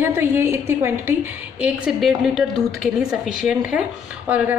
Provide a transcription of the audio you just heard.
तो ये इतनी क्वांटिटी 1 से 1.5 लीटर दूध के लिए सफिशिएंट है। और अगर